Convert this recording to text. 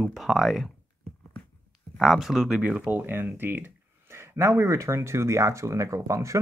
pi. Absolutely beautiful indeed. Now we return to the actual integral function.